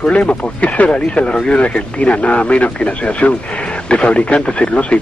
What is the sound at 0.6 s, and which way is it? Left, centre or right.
Speech, left.